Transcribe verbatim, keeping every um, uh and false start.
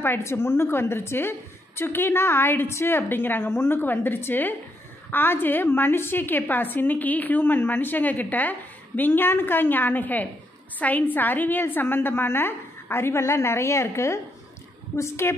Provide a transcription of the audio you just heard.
ஆயிடுச்சு, முன்னுக்கு வந்துருச்சு. சுக்கினா ஆயிடுச்சு அப்படிங்கிறாங்க, முன்னுக்கு வந்துருச்சு. ஆஜ் மனுஷ்ய கே பாஸ், இன்னைக்கு ஹியூமன் மனுஷங்க கிட்ட விஞ்ஞானுக்கா ஞானுகே, சயின்ஸ் அறிவியல் சம்பந்தமான அறிவெல்லாம் நிறைய இருக்குது. உஸ்கே.